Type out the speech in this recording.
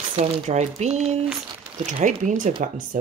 Some dried beans. The dried beans have gotten so